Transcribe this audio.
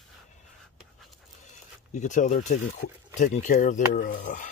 You can tell they're taking care of their